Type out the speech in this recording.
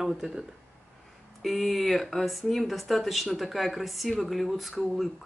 Вот этот. И с ним достаточно такая красивая голливудская улыбка.